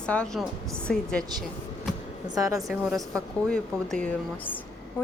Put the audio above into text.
Масажу сидячи. Зараз його розпакую і подивимось.